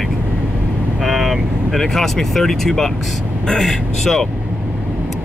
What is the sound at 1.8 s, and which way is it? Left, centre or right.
Speech, centre.